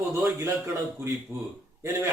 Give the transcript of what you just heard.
இலக்கண குறிப்பு. எனவே.